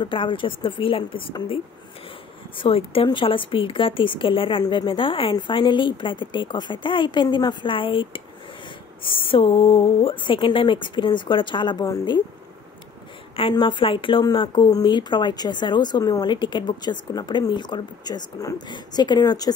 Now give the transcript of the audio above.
Travel చేస్తున్న feel అనిపిస్తుంది. So ఎక్దమ్ చాలా స్పీడ్గా తీసుకెళ్లారు రన్వే మీద. అండ్ ఫైనల్లీ ఇప్పుడైతే టేక్ ఆఫ్ అయితే అయిపోయింది మా flight. So second time experience కూడా చాలా బాగుంది. అండ్ మా ఫ్లైట్లో మాకు మీల్ ప్రొవైడ్ చేశారు. సో మేము only ticket book చేసుకున్నప్పుడే మీల్ కూడా బుక్ చేసుకున్నాం. సో ఇక్కడ నేను వచ్చేసి